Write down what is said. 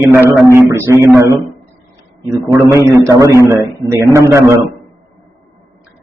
செய்கின்றார்கள், அங்கே இப்படி செய்கின்றார்கள், இது கொடுமை, இது தவறு என்ற இந்த எண்ணம் தான் வரும்.